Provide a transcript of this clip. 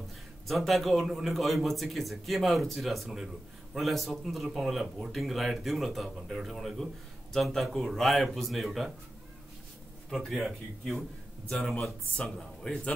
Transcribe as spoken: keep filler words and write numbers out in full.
जनताको उनीहरूको अभिमत चाहिँ के छ, केमा रुचि राख्छन् उनीहरू, उनीहरूलाई स्वतन्त्र रूपमा उनीहरूलाई भोटिङ राइट दिउँ न त भनेर एउटा उनीहरूको जनताको राय बुझ्ने एउटा प्रक्रिया के के हो, जनमत सङ्ग्रह हो है।